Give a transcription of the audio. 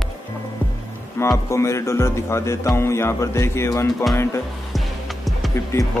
मैं आपको मेरे डॉलर दिखा देता हूँ। यहाँ पर देखिए 1.54।